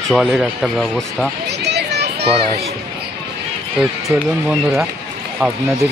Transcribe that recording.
জলের একটা ব্যবস্থা করা আছে। তো চলুন বন্ধুরা, আপনাদের।